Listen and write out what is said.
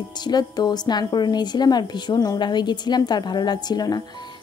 ছিল, তো স্নান করে নিয়েছিলাম আর ভীষণ নোংরা হয়ে গেছিলাম, তার ভালো লাগছিল না।